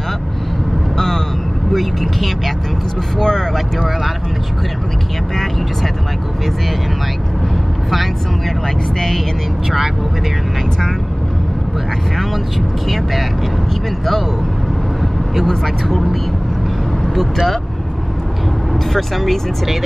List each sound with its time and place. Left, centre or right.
0.9 s vehicle: centre
1.7 s speech: centre
3.2 s speech: left
12.8 s speech: centre
15.4 s speech: centre
18.9 s speech: centre